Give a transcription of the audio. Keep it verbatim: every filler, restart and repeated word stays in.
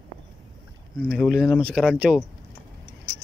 May huli na naman si Karancho.